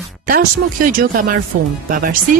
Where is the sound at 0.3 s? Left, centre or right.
Right.